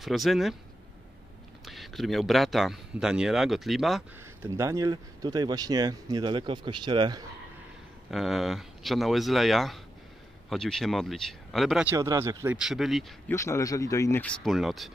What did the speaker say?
Frozyny, który miał brata Daniela, Gottlieba. Ten Daniel tutaj właśnie niedaleko w kościele Johna Wesleya chodził się modlić. Ale bracia od razu, jak tutaj przybyli, już należeli do innych wspólnot.